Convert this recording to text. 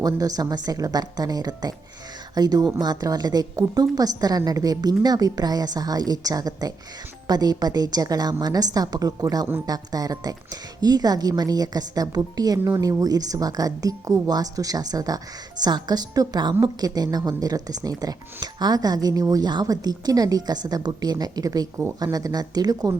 ಒಂದು ಸಮಸ್ಯೆಗಳು ಬರ್ತಾನೆ ಇರುತ್ತೆ. ಇದು ಮಾತ್ರವಲ್ಲದೆ ಕುಟುಂಬಸ್ಥರ ನಡುವೆ ಭಿನ್ನಾಭಿಪ್ರಾಯ ಸಹ ಹೆಚ್ಚಾಗುತ್ತೆ. ಪದೇ ಪದೇ ಜಗಳ, ಮನಸ್ತಾಪಗಳು ಕೂಡ ಉಂಟಾಗ್ತಾ ಇರುತ್ತೆ. ಹೀಗಾಗಿ ಮನೆಯ ಕಸದ ಬುಟ್ಟಿಯನ್ನು ನೀವು ಇರಿಸುವಾಗ ದಿಕ್ಕು ವಾಸ್ತುಶಾಸ್ತ್ರದ ಸಾಕಷ್ಟು ಪ್ರಾಮುಖ್ಯತೆಯನ್ನು ಹೊಂದಿರುತ್ತೆ ಸ್ನೇಹಿತರೆ. ಹಾಗಾಗಿ ನೀವು ಯಾವ ದಿಕ್ಕಿನಲ್ಲಿ ಕಸದ ಬುಟ್ಟಿಯನ್ನು ಇಡಬೇಕು ಅನ್ನೋದನ್ನು ತಿಳ್ಕೊಂಡು.